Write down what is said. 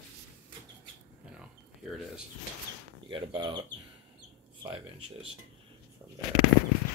You know, here it is. You got about 5 inches from there.